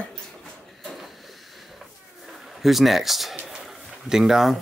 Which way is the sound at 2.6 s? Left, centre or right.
Centre.